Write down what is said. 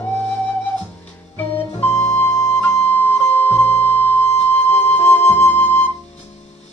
(no speech)